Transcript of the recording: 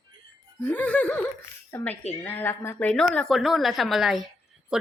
ทำไมเก่งน่ารักมากเลยโน่นละคนโน่นละทำอะไร